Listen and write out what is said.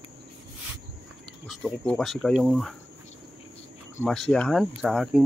Gusto ko po kasi kayong masiyahan sa aking